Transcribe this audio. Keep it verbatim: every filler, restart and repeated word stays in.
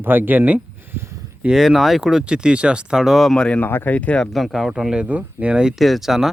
భాగ్యాన్ని ఏ నాయకుడు వచ్చి తీసేస్తాడో మరి నాకైతే అర్థం కావటం లేదు. నేనైతే చాలా.